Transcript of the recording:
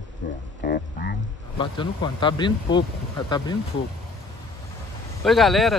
Bateu no cone, tá abrindo pouco, tá abrindo pouco. Oi galera,